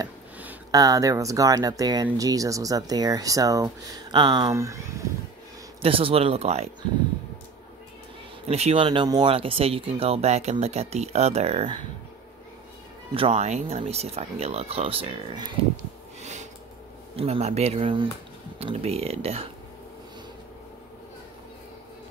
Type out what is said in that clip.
There was a garden up there and Jesus was up there. So this is what it looked like. And if you want to know more, like I said, you can go back and look at the other drawing. Let me see if I can get a little closer. I'm in my bedroom on the bed.